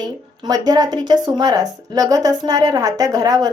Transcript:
मध्यरात्रीच्या सुमारास लगत असणाऱ्या राहत्या घरावर.